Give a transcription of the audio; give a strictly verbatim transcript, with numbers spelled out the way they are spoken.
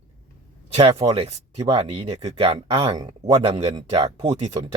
แชร์ Forex ที่ว่านี้เนี่ยคือการอ้างว่านำเงินจากผู้ที่สนใจ